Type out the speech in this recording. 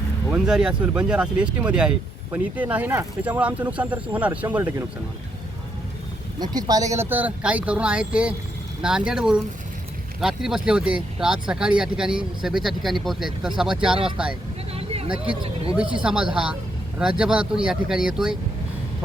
वंजारी असेल, बंजारा असेल, STमध्ये आहे, पण इथे नाही ना. त्याच्यामुळे आमचं नुकसान तर होणार, 100% नुकसान होणार. नक्कीच पाहिलं गेलं तर काही तरुण आहेत, ते नांदेडवरून रात्री बसले होते, तर आज सकाळी या ठिकाणी सभेच्या ठिकाणी पोहोचले. तर सभा 4 वाजता आहे. नक्कीच ओबीसी समाज हा राज्यभरातून या ठिकाणी येतोय.